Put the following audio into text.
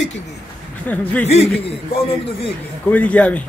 Viking. Viking. Qual o nome do Viking? Come ti chiami?